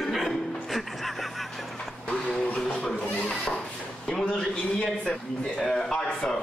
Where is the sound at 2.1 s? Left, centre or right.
Centre.